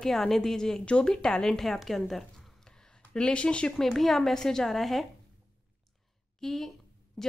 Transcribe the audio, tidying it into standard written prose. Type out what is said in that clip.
के आने दीजिए जो भी टैलेंट है आपके अंदर। रिलेशनशिप में भी यहाँ मैसेज आ रहा है कि जब